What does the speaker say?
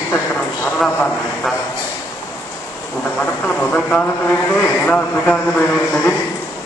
சக்கரம் சாரதாம்பாள் நடித்தார். இந்த படத்தில் முதல் காலத்திலிருந்தே எல்லா பீடாதிபதிகளும் சரி,